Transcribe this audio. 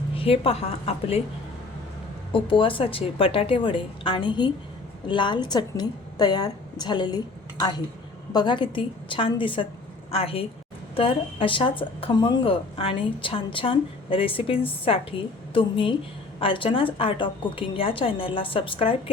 हे पहा, आपले उपवासाचे बटाटे वडे आणि ही लाल चटणी तयार झालेली आहे. बघा किती छान दिसत आहे. तर अशाच खमंग आणि छान छान रेसिपीजसाठी तुम्ही अर्चनाज art of cooking या चॅनलला सबस्क्राईब.